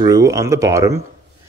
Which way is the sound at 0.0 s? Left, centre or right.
Centre.